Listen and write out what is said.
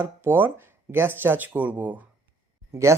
তারপর gas charge করব। Gas.